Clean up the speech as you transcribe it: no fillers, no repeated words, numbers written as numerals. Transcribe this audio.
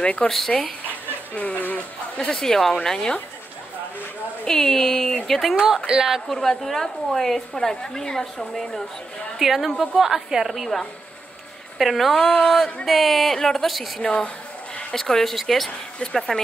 Llevé corsé, no sé si llevo un año. Y yo tengo la curvatura pues por aquí más o menos, tirando un poco hacia arriba. Pero no de lordosis, sino escoliosis, que es desplazamiento.